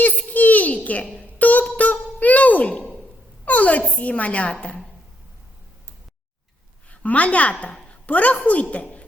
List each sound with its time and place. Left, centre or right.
0.0 s a sound: left
3.4 s a woman's voice: left
7.0 s a woman's voice: left